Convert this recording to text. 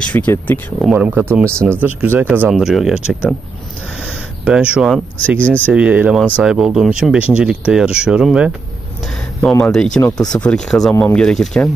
Teşvik ettik. Umarım katılmışsınızdır. Güzel kazandırıyor gerçekten. Ben şu an 8. seviye eleman sahibi olduğum için 5. ligde yarışıyorum ve normalde 2.02 kazanmam gerekirken